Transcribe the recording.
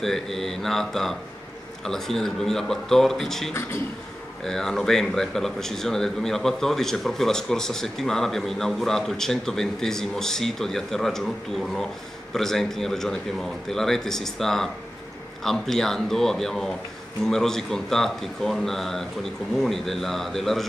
È nata alla fine del 2014, a novembre per la precisione del 2014, e proprio la scorsa settimana abbiamo inaugurato il 120° sito di atterraggio notturno presente in Regione Piemonte. La rete si sta ampliando, abbiamo numerosi contatti con i comuni della regione.